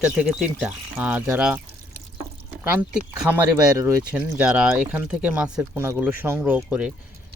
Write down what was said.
থেকে তিনটা। আর যারা প্রান্তিক খামারি বাইরে রয়েছেন, যারা এখান থেকে মাছের পোনাগুলো সংগ্রহ করে